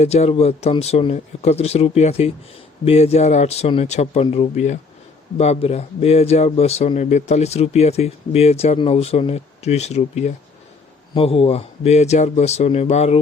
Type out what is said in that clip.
2331 રૂપિયાથી 2856 રૂપિયા. બાબરા 2242 રૂપિયાથી 2920 રૂપિયા. મહુવા 2212.